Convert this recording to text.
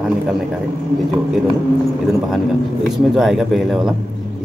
निकालने का है, ये जो ये दोनों बाहर निकालना। तो इसमें जो आएगा पहले वाला।